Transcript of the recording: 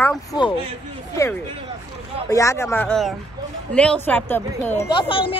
I'm full. Period. But you all got my nails wrapped up because. Go follow me.